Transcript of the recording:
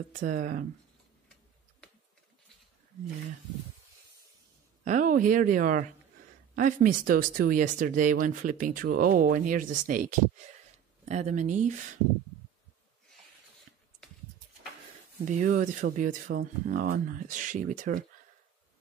But yeah. Oh, here they are. I've missed those two yesterday when flipping through. Oh, and here's the snake. Adam and Eve. Beautiful, beautiful. Oh, and she with her.